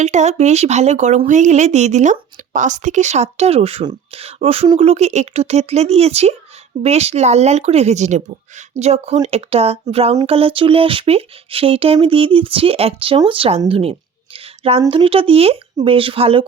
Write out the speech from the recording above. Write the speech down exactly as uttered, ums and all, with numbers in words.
তেলটা বেশ ভালো গরম হয়ে গেলে দিয়ে দিলাম পাঁচ থেকে সাতটা রসুন। রসুনগুলোকে একটু থেতলে দিয়েছি, বেশ লাল লাল করে ভেজে নেব। যখন একটা ব্রাউন কালার চলে আসবে সেই টাইমে দিয়ে দিচ্ছি এক চামচ রাঁধুনি। রাঁধুনিটা দিয়ে বেশ ভালো।